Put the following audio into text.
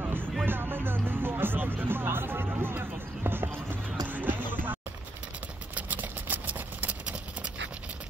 When I'm in a New York state of mind.